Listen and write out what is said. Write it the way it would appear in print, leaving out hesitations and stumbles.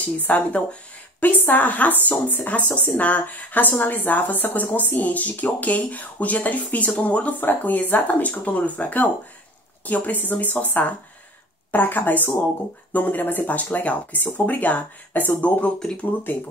Sabe? Então, pensar, raciocinar, racionalizar, fazer essa coisa consciente de que, ok, o dia tá difícil, eu tô no olho do furacão, e exatamente que eu tô no olho do furacão, que eu preciso me esforçar pra acabar isso logo, de uma maneira mais empática e legal. Porque se eu for brigar, vai ser o dobro ou o triplo do tempo.